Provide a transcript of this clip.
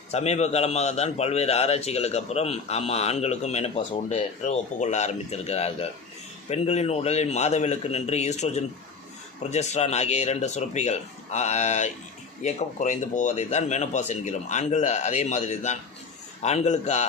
சமீப காலமாக தான் பல்வேறு ஆராய்ச்சிகளுக்கு அப்புறம் ஆமாம், ஆண்களுக்கும் மெனோபாஸ் உண்டு என்று ஒப்புக்கொள்ள ஆரம்பித்திருக்கிறார்கள். பெண்களின் உடலில் மாதவிலக்கு நின்று ஈஸ்ட்ரோஜன், புரொஜெஸ்ட்ரான் ஆகிய இரண்டு சுரப்பிகள் இயக்கம் குறைந்து போவதை தான் மெனோபாஸ் என்கிறோம். ஆண்கள் அதே மாதிரி தான். ஆண்களுக்கு